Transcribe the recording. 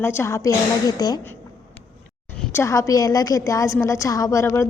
चहा प्यायला घेते. आज मला चहाबरोबर.